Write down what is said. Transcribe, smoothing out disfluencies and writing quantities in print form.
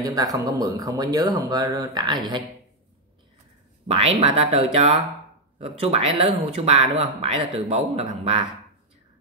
Chúng ta không có mượn, không có nhớ, không có trả gì hết. 7 mà ta trừ cho số 7 lớn hơn số 3 đúng không? 7 ta trừ 4 là bằng 3.